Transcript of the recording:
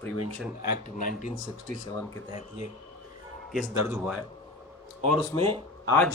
Prevention act 1967 के तहत ये केस दर्ज हुआ है और उसमें आज।